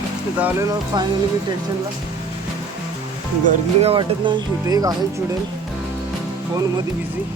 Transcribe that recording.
झालेलो फायनली मी स्टेशनला. गर्दी काय वाटत नाही. इथे एक आहे चुडेल, फोनमध्ये बिझी.